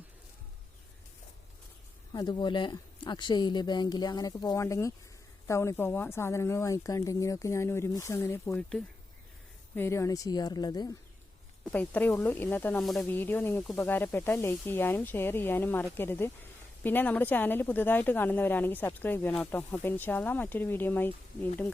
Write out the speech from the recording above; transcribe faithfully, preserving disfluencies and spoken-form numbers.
അതുപോലെ അക്ഷയയിൽ, ബാങ്കിൽ അങ്ങനെയൊക്കെ പോകാണ്ടെങ്കിൽ ടൗണിൽ പോവാം. സാധനങ്ങൾ വാങ്ങിക്കാണ്ടെങ്കിലൊക്കെ ഞാൻ ഒരുമിച്ച് അങ്ങനെ പോയിട്ട് വരികയാണ് ചെയ്യാറുള്ളത്. അപ്പോൾ ഇത്രയേ ഉള്ളൂ ഇന്നത്തെ നമ്മുടെ വീഡിയോ. നിങ്ങൾക്ക് ഉപകാരപ്പെട്ടാൽ ലൈക്ക് ചെയ്യാനും ഷെയർ ചെയ്യാനും മറക്കരുത്. പിന്നെ നമ്മുടെ ചാനൽ പുതുതായിട്ട് കാണുന്നവരാണെങ്കിൽ സബ്സ്ക്രൈബ് ചെയ്യണം കേട്ടോ. അപ്പോൾ ഇൻഷാല്ലാ മറ്റൊരു വീഡിയോയുമായി വീണ്ടും.